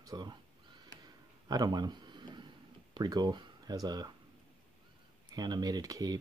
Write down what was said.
So I don't mind him. Pretty cool. Has a animated cape.